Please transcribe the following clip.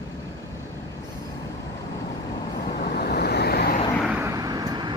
(no speech)